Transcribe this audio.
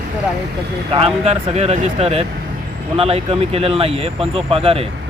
तर आहेत कसे? कामगार सगळे रजिस्टर आहेत, कोणालाही कमी केलेलं नाही आहे, पण जो पगार आहे तो.